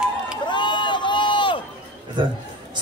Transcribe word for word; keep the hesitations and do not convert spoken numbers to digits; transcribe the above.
Bravo!